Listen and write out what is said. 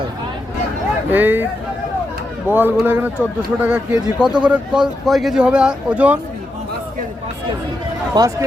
এই বোয়ালগুলো এখানে 1400 টাকা কেজি। কত করে কয় কেজি হবে ওজন? 5 কেজি।